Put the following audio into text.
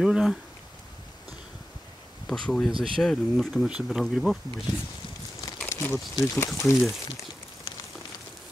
Июля. Пошел я за щавелем, немножко насобирал грибов по пути. И вот встретил такую ящерицу.